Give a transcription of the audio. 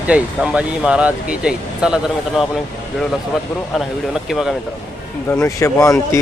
जय संभाजी महाराज की जय. चला तर मित्रांनो, आपण व्हिडिओला सुरुवात करू आणि हा व्हिडिओ नक्की बघा मित्रांनो. धनुष्यबाण.